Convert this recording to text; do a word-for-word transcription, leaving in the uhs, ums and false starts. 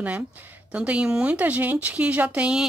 né? Então, tem muita gente que já tem.